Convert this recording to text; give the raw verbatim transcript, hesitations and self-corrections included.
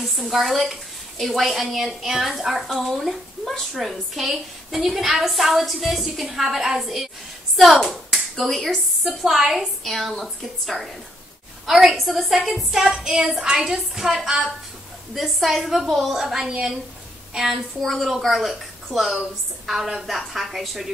Some garlic, a white onion, and our own mushrooms, okay? Then you can add a salad to this. You can have it as is. So go get your supplies and let's get started. All right, so the second step is I just cut up this size of a bowl of onion and four little garlic cloves out of that pack I showed you.